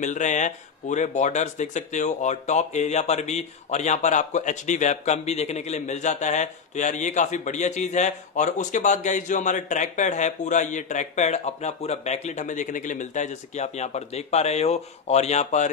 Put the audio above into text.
मिल रहे हैं, पूरे बॉर्डर्स देख सकते हो और टॉप एरिया पर भी, और यहाँ पर आपको HD webcam भी देखने के लिए मिल जाता है। तो यार ये काफी बढ़िया चीज है। और उसके बाद गाइस जो हमारा ट्रैक पैड है, पूरा ये ट्रैक पैड अपना पूरा बैकलिट हमें देखने के लिए मिलता है, जैसे कि आप यहाँ पर देख पा रहे हो। और यहाँ पर